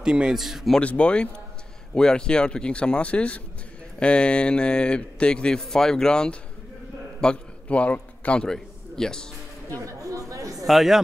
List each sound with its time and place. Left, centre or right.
0.0 s a man's voice: centre
0.7 s a man's voice: centre
7.2 s a sound: centre
8.5 s a man's voice: centre
9.8 s speech: right
10.5 s a man's voice: centre